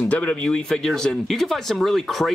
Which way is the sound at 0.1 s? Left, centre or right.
Centre.